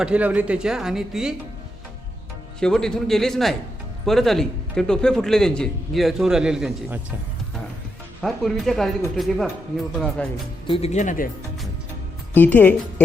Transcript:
काठी लावली त्याच्या आणि ती शेवट इथून गेलीच नाही, परत आली. ते टोफे फुटले त्यांचे, जे चोर आलेले त्यांचे. हां, फार पूर्वीच्या काळाची गोष्ट. ते बघ, हे बघा काय आहे. तू घे ना ते. इथे.